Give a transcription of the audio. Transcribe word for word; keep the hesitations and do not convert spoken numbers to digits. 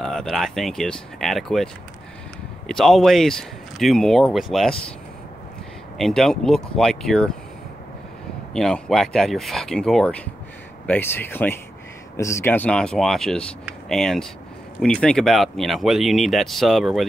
Uh, that I think is adequate. It's always do more with less, and don't look like you're, you know, whacked out of your fucking gourd, basically. This is Guns, Knives, Watches, and when you think about, you know, whether you need that sub or whether